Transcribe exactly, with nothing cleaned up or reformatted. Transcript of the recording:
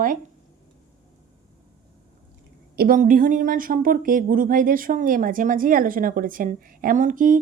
এবং গৃহনির্মাণ সম্পর্কে গুরুভাইদের সঙ্গে মাঝে মাঝেই আলোচনা করেছেন। এমনকি।